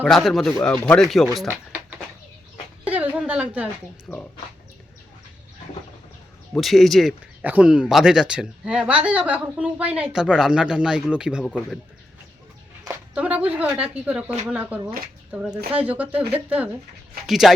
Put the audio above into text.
রাতের মধ্যে ঘরের কি অবস্থা? যাবে সন্ধ্যা লাগতে লাগতে। ও। বলছি এই যে এখন বাঁধে যাচ্ছেন? হ্যাঁ, বাদে যাবো, এখন কোনো উপায় নাই তো। তারপর রান্না টান্না এগুলো কিভাবে করবেন? তোমরা বুঝবো ওটা কি করে করবো না করবো, তোমরা তো সাহায্য করতে হবে, দেখতে হবে। কি চাই?